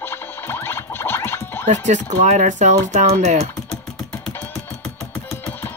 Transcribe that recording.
Let's just glide ourselves down there.